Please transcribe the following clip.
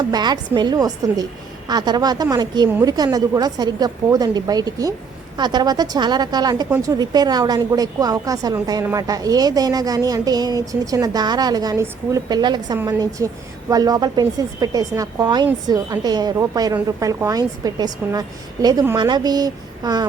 Bad smell వస్తుంది. ఆ తర్వాత మనకి మురికి అన్నది కూడా సరిగ్గా పోదండి బయటికి. ఆ తర్వాత చాలా రకాల అంటే కొంచెం రిపేర్ రావడానికి కూడా ఎక్కువ అవకాశాలు ఉంటాయన్నమాట. ఏదైనా కానీ అంటే చిన్న చిన్న దారాలు కానీ స్కూల్ పిల్లలకు సంబంధించి వాళ్ళ లోపల పెన్సిల్స్ పెట్టేసిన కాయిన్స్ అంటే రూపాయి 2 రూపాయల కాయిన్స్ పెట్టేసుకున్న, లేదు మనవి.